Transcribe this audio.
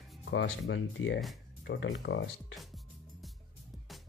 Cost बनती है, total cost.